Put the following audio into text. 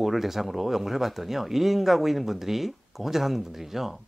대상으로 연구를 해봤더니요. 1인 가구 있는 분들이, 혼자 사는 분들이죠.